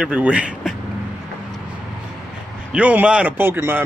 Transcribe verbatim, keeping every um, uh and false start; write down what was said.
Everywhere. You don't mind a Pokemon.